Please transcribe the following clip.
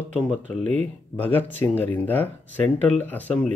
19ರಲ್ಲಿ Bhagat ಸಿಂಗರಿಂದ central assembly.